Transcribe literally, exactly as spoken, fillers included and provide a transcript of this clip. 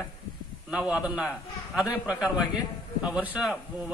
ನಾವು ಅದನ್ನ ಅದೇ ಪ್ರಕಾರವಾಗಿ ಆ ವರ್ಷ.